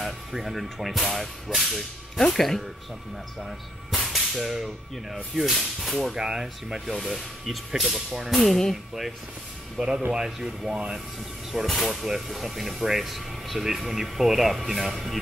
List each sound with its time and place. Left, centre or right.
0.0 s speech: centre
3.4 s whip: centre
5.3 s speech: centre
6.1 s speech: centre
8.4 s speech: centre
9.8 s speech: centre
11.6 s speech: centre